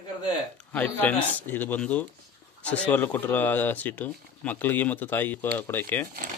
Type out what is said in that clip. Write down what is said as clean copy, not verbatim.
Hi friends, ಇದು ಬಂದು ಸಿಸ್ವಲ್ಲಿ ಕೊಟ್ಟಿರೋ ಸೀಟು ಮಕ್ಕಳಿಗೆ ಮತ್ತು ತಾಯಿಗೆ ಕೊಡೋಕ್ಕೆ.